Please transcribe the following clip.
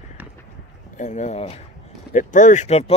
And at first I thought